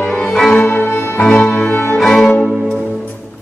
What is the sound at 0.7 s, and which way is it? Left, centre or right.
Music, left.